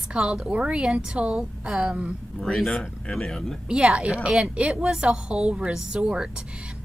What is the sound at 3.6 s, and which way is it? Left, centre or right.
A woman's voice, centre.